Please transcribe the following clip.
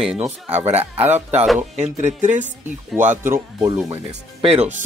Menos habrá adaptado entre 3 y 4 volúmenes, pero